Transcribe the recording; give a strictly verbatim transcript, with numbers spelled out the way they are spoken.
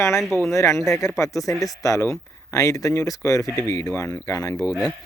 കാണാൻ പോകുന്നത് രണ്ടേക്കർ പത്ത് സെൻറ്റ് സ്ഥലവും ആയിരത്തഞ്ഞൂറ് സ്ക്വയർ ഫീറ്റ് വീടുമാണ് കാണാൻ പോകുന്നത്.